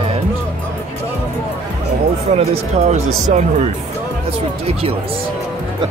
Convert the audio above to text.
And the whole front of this car is a sunroof. That's ridiculous.